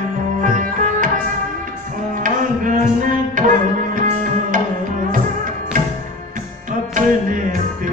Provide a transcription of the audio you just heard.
आंगन को अपने।